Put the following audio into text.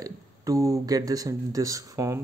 To get this in this form,